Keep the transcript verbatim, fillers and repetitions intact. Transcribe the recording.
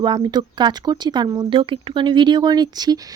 আমি তো কাজ করছি, তার মধ্যে ওকে একটুখানি ভিডিও করে নিচ্ছি।